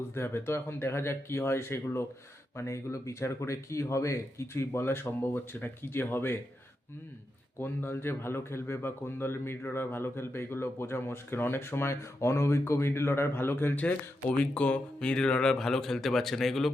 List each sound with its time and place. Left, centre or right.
0.1 s a man's voice: left
7.6 s a man's voice: left
14.3 s speech: centre